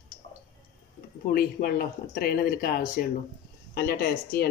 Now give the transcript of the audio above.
പുളി വെള്ളം അത്രയാണ് ഇതിലേക്ക് ആവശ്യമുള്ളൂ. നല്ല ടേസ്റ്റിയാണ്.